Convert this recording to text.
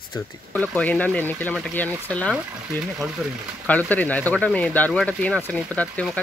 ස්තුතියි. ඔයගොල්ලෝ කොහෙන්ද එන්නේ කියලා මට කියන්න ඉස්සෙල්ලාම. අපි එන්නේ කළුතර ඉඳලා. කළුතර ඉඳලා. එතකොට මේ දරුවාට තියෙන අසනීප තත්ත්වය මොකක්ද?